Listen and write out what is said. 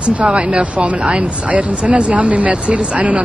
Fahrer in der Formel 1. Ayrton Senna, Sie haben den Mercedes 100.